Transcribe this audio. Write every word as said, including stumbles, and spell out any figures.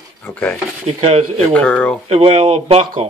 Okay. The Because it will curl. It will buckle.